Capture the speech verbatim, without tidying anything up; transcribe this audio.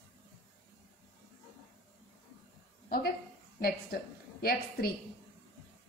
Okay, next x three.